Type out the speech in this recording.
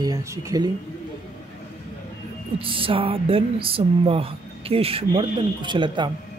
શીખેલી. ઉત્સાદન સંવાહ કેશમર્દન કુશલતા.